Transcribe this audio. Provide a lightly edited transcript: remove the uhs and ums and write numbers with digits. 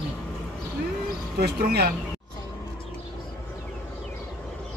Too strong yan.